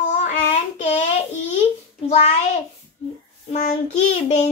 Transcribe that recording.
Monkey, monkey.